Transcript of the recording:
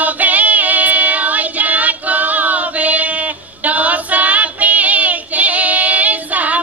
Oj Gjakove, do sa pekte.